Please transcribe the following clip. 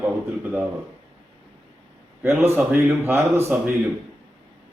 പൗവത്തിൽ പിതാവ് കേരള സഭയിലും ഭാരത സഭയിലും.